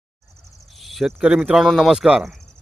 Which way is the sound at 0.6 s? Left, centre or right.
Centre.